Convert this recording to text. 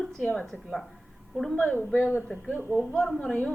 குளிர்ச்சியாக வச்சுக்கலாம். குடும்ப உபயோகத்துக்கு ஒவ்வொரு முறையும்.